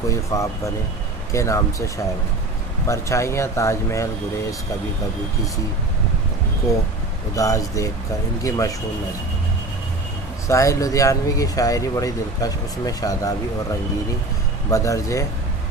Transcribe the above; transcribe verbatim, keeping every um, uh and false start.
कोई ख्वाब बने के नाम से शाये हुई। परछाइयाँ, ताजमहल, गुरेज़, कभी कभी किसी को उदास देख कर इनकी मशहूर नज़्म। साहिर लुधियानवी की शायरी बड़ी दिलकश, उसमें शादाबी और रंगीनी बदर्ज।